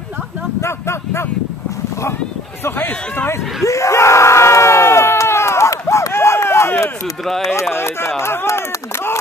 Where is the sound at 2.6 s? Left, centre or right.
Left.